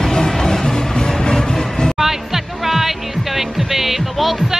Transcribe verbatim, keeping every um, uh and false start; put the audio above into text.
Right, second ride is going to be the Waltzer.